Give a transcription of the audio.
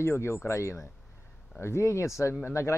Юге Украины. Винница, на границе.